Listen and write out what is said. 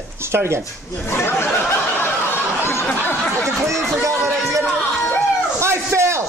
Start again. I completely forgot what I was going to do. I failed!